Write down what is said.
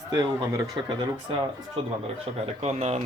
Z tyłu mamy RockShoxa Deluxa, z przodu mamy RockShoxa Recona.